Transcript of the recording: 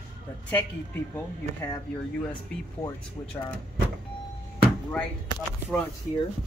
The techie people, you have your USB ports, which are right up front here.